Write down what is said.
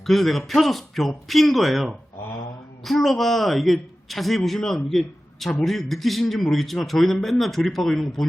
그래서 내가 펴줘서 핀 거예요. 아. 쿨러가 이게 자세히 보시면 이게 잘 느끼시는지 모르겠지만 저희는 맨날 조립하고 이런 거.